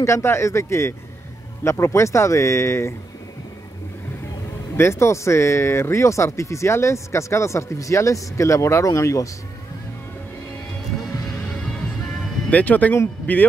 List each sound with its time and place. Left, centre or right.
0.0 s speech: left
4.7 s speech: left
12.4 s speech: left